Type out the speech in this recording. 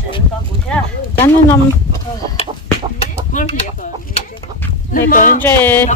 Cái nó nằm này có rể.